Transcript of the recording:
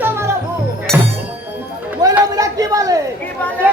মহিলারা কি বলে? কি বলে?